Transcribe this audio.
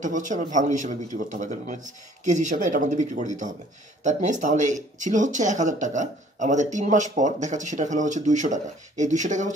হচ্ছে আবার ভাঙড়ি হিসেবে বিক্রি করতে হবে, কেজি হিসাবে এটা মধ্যে বিক্রি করে দিতে হবে। That means তাহলে ছিল হচ্ছে 1000 টাকা, আমাদের 3 মাস পর দেখা যাচ্ছে সেটা ফেলা হচ্ছে 200 টাকা। এই 200 টাকা হচ্ছে।